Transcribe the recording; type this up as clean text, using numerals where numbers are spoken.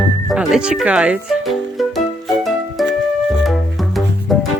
Але чекають.